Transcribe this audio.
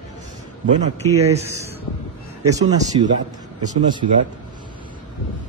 Bueno, aquí es una ciudad, es una ciudad.